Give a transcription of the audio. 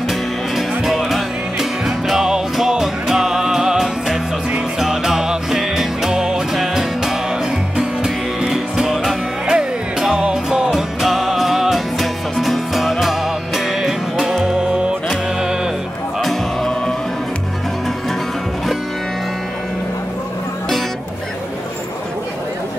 Voran, drauf und dran, setzt das Muster nach dem roten Hahn. Spieß voran, hey, drauf und dran, setzt das Muster nach dem roten Hahn.